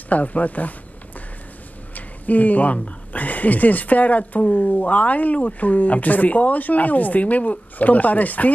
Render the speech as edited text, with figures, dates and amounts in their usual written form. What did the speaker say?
Θαύματα. Λοιπόν. Στη σφαίρα του άειλου, του υπερκόσμιου, των παραισθήσεων.